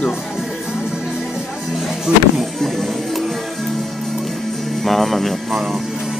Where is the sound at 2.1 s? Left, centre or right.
Right.